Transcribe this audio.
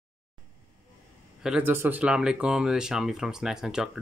Hello दोस्तों, अस्सलाम वालेकुम। Shami from Snacks and Chocolate.